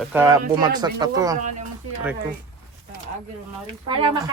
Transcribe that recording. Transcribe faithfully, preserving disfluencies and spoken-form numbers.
Ka bumagsak pa to. Rico. Para maka.